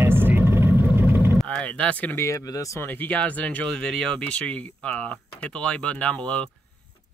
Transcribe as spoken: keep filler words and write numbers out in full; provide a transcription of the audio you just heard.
Nasty. All right, that's gonna be it for this one. If you guys did enjoy the video, be sure you uh, hit the like button down below.